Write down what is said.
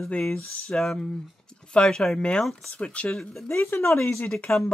These photo mounts, which are, these are not easy to come